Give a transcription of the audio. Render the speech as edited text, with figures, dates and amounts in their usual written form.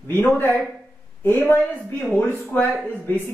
We know that a minus b whole square is basically